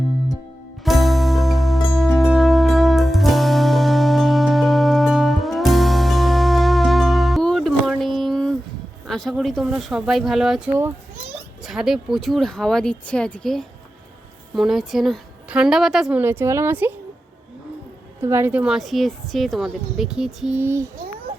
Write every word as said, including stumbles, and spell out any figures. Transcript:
Good morning, আশা করি তোমরা সবাই ভালো আছো। ছাদে প্রচুর হাওয়া দিচ্ছে আজকে, মনে হচ্ছে না ঠান্ডা বাতাস মনে হচ্ছে, বলো মাসি? তো বাড়িতে মাসি এসছে, তোমাদের তো দেখিয়েছি।